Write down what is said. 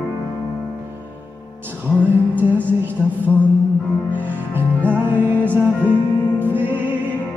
Träumt er sich davon, ein leiser Wind weht.